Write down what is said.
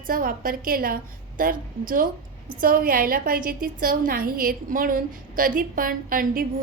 वापर केला तर जो चव यायला पाहिजे ती चव नाही येत. म्हणून कधी पण अंडी.